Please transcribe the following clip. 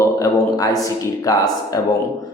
এবং আইসিটির কাজ এবং।